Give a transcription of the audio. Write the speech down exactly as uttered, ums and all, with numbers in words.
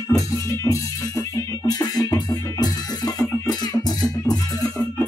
(no speech)